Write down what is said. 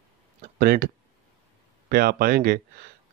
Print पे आप आएंगे।